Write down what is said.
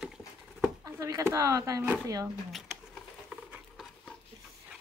遊び方はわかりますよ。もう。